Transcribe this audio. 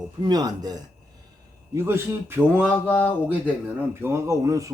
분명한데 이것이 병화가 오게 되면은 병화가 오는